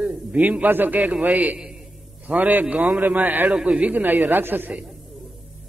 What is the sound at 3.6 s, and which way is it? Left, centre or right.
Speech, right.